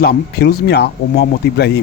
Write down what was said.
ইসলাম, Firoz মিয়া ও Mohammad Ibrahim.